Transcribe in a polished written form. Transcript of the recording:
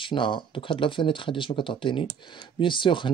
شفناها. Donc هاد la fenêtre هادي شنو كتعطيني؟ Bien sûr.